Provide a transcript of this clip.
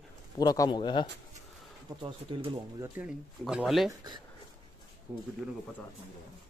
पूरा काम हो गया है। 50 को तेल गलवाऊंगा जाते नहीं। गलवा ले। 50।